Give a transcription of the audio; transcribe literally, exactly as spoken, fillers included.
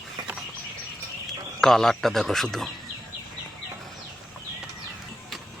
কালারটা দেখো শুধু।